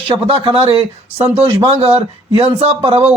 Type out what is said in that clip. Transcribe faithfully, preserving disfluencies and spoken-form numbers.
शपथा खाणारे संतोष बांगर यांचा पराभव.